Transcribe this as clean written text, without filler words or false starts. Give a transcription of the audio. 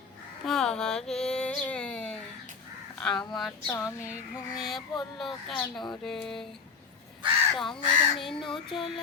আহারে, আমার টমি ঘুমিয়ে পড়লো কেন রে? টমির মিনু চলে।